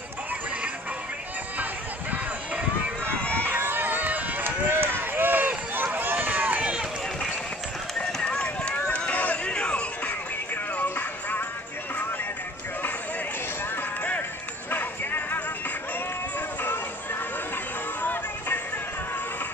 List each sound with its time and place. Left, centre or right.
1.6 s run: right
3.3 s run: right
8.0 s run: centre
10.0 s music: left
14.7 s music: left
16.3 s a sound: left
18.0 s music: left